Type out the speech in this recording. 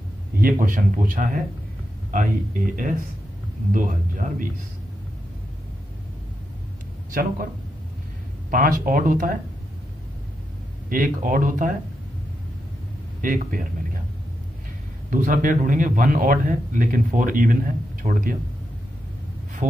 ये क्वेश्चन पूछा है IAS 2020। चलो करो। 5 ऑड होता है, एक ऑड होता है, एक पेयर मिल गया। दूसरा पेयर ढूंढेंगे, 1 ऑड है लेकिन 4 इवन है, छोड़ दिया। 4।